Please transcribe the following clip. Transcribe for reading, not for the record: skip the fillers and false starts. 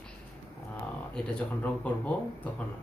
এটা যখন রং করব তখন।